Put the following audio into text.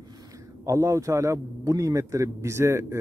Allahu Teala bu nimetleri bize